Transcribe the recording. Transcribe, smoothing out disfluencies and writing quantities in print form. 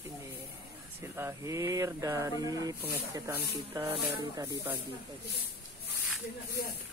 Ini hasil akhir dari pengecatan kita dari tadi pagi guys.